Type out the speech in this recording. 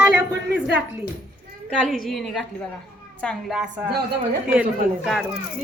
आल्या पण मीच घातली काल, हिची हिने घातली बघा. चांगलं असा तेल काढून.